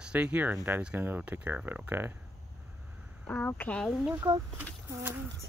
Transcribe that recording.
Stay here and Daddy's gonna go take care of it, okay? Okay, you go take care of it.